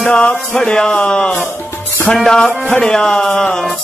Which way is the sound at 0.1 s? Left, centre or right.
Left.